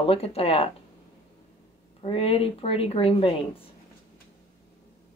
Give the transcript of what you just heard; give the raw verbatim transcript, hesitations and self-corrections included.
Look at that. Pretty, pretty green beans.